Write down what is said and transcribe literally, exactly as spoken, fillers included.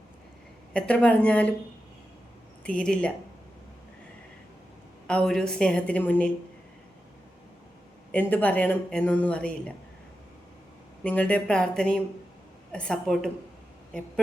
എത്ര പറഞ്ഞാലും തീരില്ല. ആ ഒരു സ്നേഹത്തിന് മുന്നിൽ എന്ത് പറയണം എന്നൊന്നും അറിയില്ല. നിങ്ങളുടെ പ്രാർത്ഥനയും സപ്പോർട്ടും എപ്പോഴും.